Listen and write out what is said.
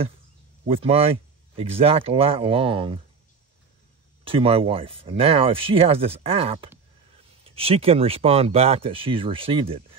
With my exact lat long to my wife. And now if she has this app, she can respond back that she's received it.